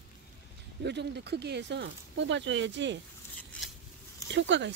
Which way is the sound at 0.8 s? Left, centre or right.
Right.